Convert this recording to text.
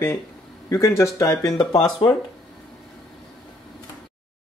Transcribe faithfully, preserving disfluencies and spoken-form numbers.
You can just type in the password.